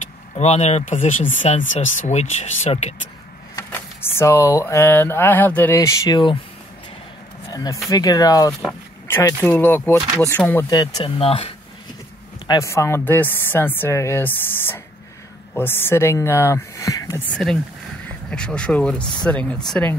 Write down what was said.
Runner position sensor switch circuit. So, and I have that issue, and I figured out, tried to look what's wrong with it, and I found this sensor was sitting, it's sitting, actually I'll show you what it's sitting. It's sitting.